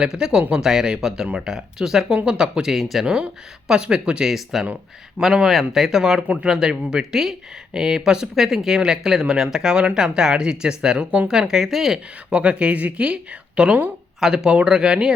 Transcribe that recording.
కలిపితే కుంకుమ తయారైపోద్ది అనమాట. చూసారు, కుంకుమ తక్కువ చేయించాను, పసుపు ఎక్కువ చేయిస్తాను. మనం ఎంతైతే వాడుకుంటున్నాం దాన్ని బట్టి పసుపుకైతే ఇంకేమి లెక్కలేదు, మనం ఎంత కావాలంటే అంత ఆడిసి ఇచ్చేస్తారు. కుంకానికైతే 1 కేజీకి తులం, అది పౌడర్ కానీ.